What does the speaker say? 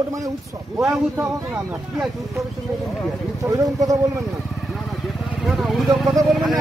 মানে উৎসব। উৎসব হোক না, আমরা কি আছে উৎসবের সঙ্গে কি আছে? ওইরকম কথা বলবেন না, ওইরকম কথা বলবেন না।